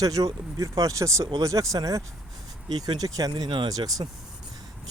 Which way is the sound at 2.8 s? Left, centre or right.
Right.